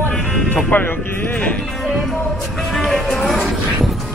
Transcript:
족발 여기.